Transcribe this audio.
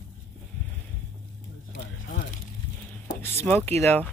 This fire's hot. Smoky though.